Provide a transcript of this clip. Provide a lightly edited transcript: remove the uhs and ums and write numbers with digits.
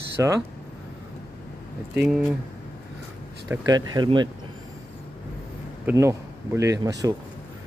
Besar. I think setakat helmet penuh boleh masuk.